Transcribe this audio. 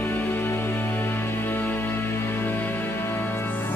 (no speech)